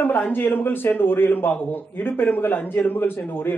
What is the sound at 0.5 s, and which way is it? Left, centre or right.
A man's voice, left.